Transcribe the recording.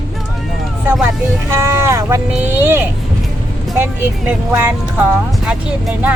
สวัสดีค่ะ วันนี้ เป็นอีกหนึ่งวันของอาชีพในหน้า